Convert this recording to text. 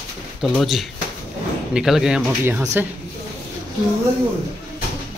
तो लो जी, निकल गए हम अभी यहाँ से।